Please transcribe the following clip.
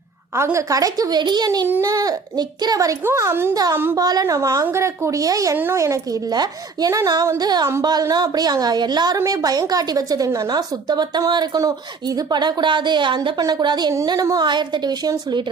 அங்கே கடைக்கு வெளியே நின்று நிற்கிற வரைக்கும் அந்த அம்பாலை நான் வாங்குறக்கூடிய எண்ணம் எனக்கு இல்லை. ஏன்னா நான் வந்து அம்பாள்னா அப்படி அங்கே எல்லாருமே பயம் காட்டி வச்சது என்னன்னா, சுத்தபத்தமாக இருக்கணும், இது பண்ணக்கூடாது, அந்த பண்ணக்கூடாது, என்னென்னமோ 1008 விஷயம்னு சொல்லிட்டு.